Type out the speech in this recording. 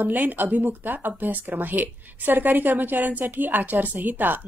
Online अभिमुखता अभ्यासक्रम आहे. सरकारी कर्मचाऱ्यांसाठी आचारसंहिता.